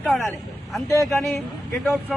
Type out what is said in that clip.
మాట్లాడాలి, అంతేగాని get out.